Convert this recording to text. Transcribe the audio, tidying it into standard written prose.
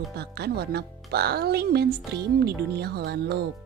Merupakan warna paling mainstream di dunia Holland Loop.